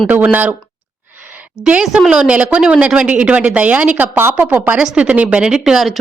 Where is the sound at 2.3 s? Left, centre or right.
Centre.